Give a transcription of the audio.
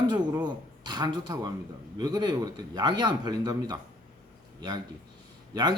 적으로 다 안 좋다고 합니다. 왜 그래요? 그랬더니 약이 안 팔린답니다. 약이.